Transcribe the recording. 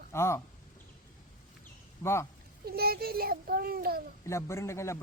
ആ വാ. ലബ്ബർ ഉണ്ടെങ്കിൽ ലബ്ബർ.